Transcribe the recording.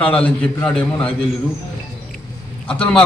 మాట్లాడాలని చెప్పినాడేమో నాకు తెలీదు. అతను మా